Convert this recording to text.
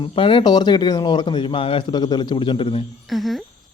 പഴയ ടോർച്ച് കിട്ടി നിങ്ങൾ ഓർക്കുന്നത് ചുമ്മാ ആകാശത്തോട്ടൊക്കെ തെളിച്ച് പിടിച്ചോണ്ടിരുന്നത്.